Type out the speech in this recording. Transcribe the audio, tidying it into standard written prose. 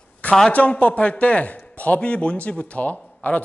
가정법 할 때 법이 뭔지부터 알아두.